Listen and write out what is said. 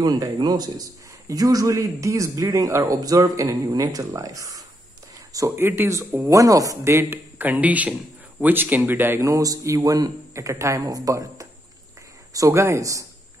Diagnosis. Usually these bleeding are observed in a neonatal life. So it is one of that condition which can be diagnosed even at a time of birth. So guys,